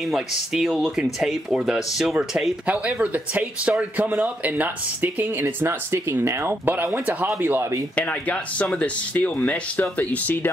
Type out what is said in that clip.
like steel looking tape or the silver tape. However, the tape started coming up and not sticking, and it's not sticking now. But I went to Hobby Lobby and I got some of this steel mesh stuff that you see down